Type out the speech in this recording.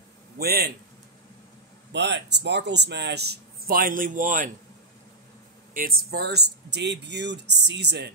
Win. But Sparkle Smash finally won its first debuted season.